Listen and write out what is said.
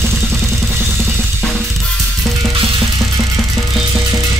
(no speech)